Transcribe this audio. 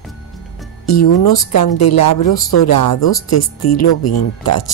Y unos candelabros dorados de estilo vintage.